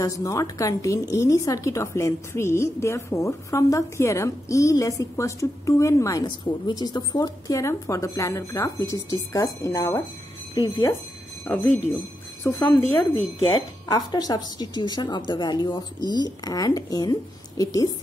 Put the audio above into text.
Does not contain any circuit of length 3. Therefore, from the theorem E less equals to 2n minus 4, which is the fourth theorem for the planar graph, which is discussed in our previous video. So from there we get, after substitution of the value of E and n, it is